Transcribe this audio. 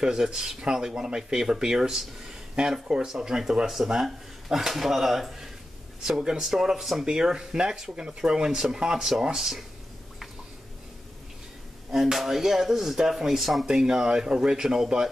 Because it's probably one of my favorite beers. And of course, I'll drink the rest of that. So we're going to start off some beer. Next, we're going to throw in some hot sauce. And yeah, this is definitely something original, but